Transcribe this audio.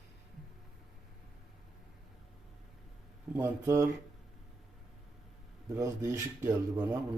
Bu mantar biraz değişik geldi bana. Bunu